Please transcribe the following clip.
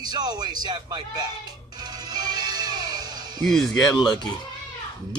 Always have my back. You just get lucky.